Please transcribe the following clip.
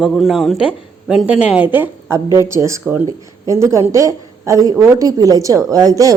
అవ్వకుండా ఉంటే వెంటనే అయితే అప్డేట్ చేసుకోండి. ఎందుకంటే అవి ఓటీపీలు అయితే.